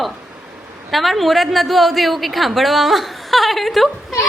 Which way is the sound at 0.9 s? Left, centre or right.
Centre.